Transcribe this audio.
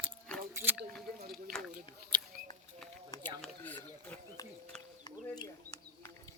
মানে কি আমরা কি এরিয়া ক্রস করছি?